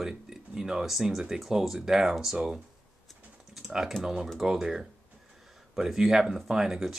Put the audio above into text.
But it seems that they closed it down, so I can no longer go there. But if you happen to find a good